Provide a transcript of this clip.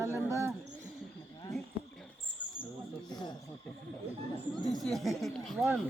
Number 1.